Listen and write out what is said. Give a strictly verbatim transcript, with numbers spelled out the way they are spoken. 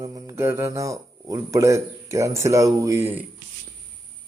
മുൻഗണന ഉൾപ്പെടെ ക്യാൻസലാകുകയും.